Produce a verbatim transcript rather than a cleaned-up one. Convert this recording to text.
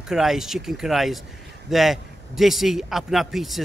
Karayis, chicken karayis, their desi apna pizza.